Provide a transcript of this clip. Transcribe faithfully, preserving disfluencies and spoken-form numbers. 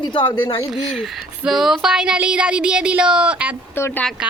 দিতে হবে না দিস. সো finally দাদি দিয়ে দিল এত টাকা।